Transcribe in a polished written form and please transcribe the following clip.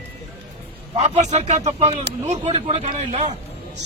ವಾಪಸ್ ಸರ್ಕಾರ ತಪ್ಪಾಗಲ್ಲ, 100 ಕೋಟಿ ಕೂಡ ಕಾಣ ಇಲ್ಲ.